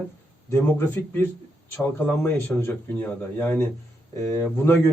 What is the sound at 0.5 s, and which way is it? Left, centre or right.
A man's voice, left.